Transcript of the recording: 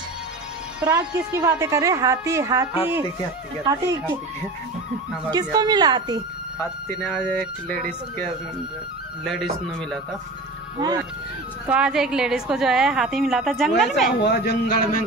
तो आज किसकी बातें कर रहे हैं? हाथी हाथी हाथी किसको मिला हाथी? हाथी ने आज एक लेडीज ने मिला था। तो आज एक लेडीज को जो है हाथी मिला था जंगल में। हुआ जंगल में।